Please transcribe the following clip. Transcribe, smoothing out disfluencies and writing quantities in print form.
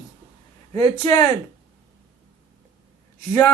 Reçel.